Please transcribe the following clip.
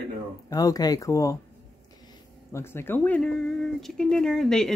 Now. Okay, cool. Looks like a winner. Chicken dinner.